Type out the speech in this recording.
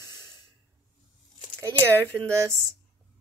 Can you open this?